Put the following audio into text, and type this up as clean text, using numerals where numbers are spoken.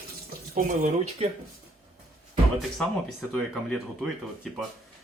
Помили ручки. А ви так само після того, як омлет готуєте, от, типа,